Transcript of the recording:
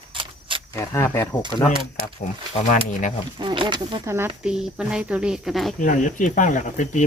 85 86กันเนาะ ครับผมประมาณนี้นะครับ แอดกับพัฒนาตีปันไดตัวเลขก็ได้ พี่น้อง FC ฟังแล้วก็ไปตี